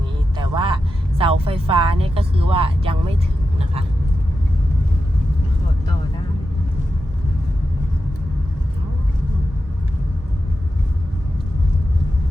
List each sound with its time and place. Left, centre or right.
0.3 s vehicle: centre
1.2 s speech: centre